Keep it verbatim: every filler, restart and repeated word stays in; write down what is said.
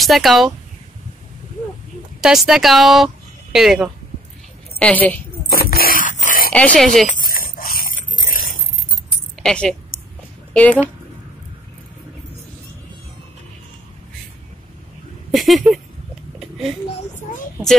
The cow, touch the cow. ये देखो, ऐसे ऐसे ऐसे ऐसे, ये देखो।